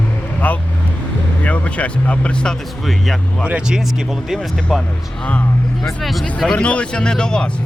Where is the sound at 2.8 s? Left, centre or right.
Centre.